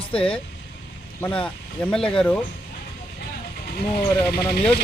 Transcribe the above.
చూస్తే మన ఎమ్మెల్యే గారు మన నియోజక.